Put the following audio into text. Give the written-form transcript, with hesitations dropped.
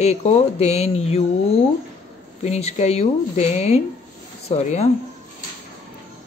A को, then you finish का you, then sorry हाँ।